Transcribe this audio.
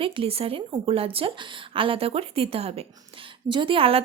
Glycerine ও গোলাপ জল আলাদা করে দিতে হবে। যদি আলাদা